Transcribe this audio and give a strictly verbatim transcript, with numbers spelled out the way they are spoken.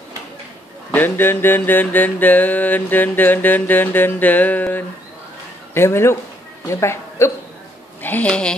เดินเดินเดินเดินเดินเดินเดินเดินเดินเดินเดินเดิน เดินไปลูกเดินไปอึ๊บ เฮ้